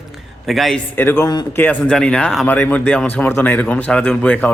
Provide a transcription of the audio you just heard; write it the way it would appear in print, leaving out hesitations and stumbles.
Guys, এরকম কে আছেন জানি না, আমার এই মধ্যে আমার সমর্থন এরকম সারা জীবন বয়ে খাওয়ার।